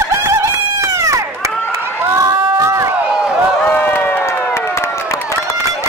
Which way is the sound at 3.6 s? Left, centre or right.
Left.